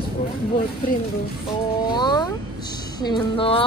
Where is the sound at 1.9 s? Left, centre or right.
Centre.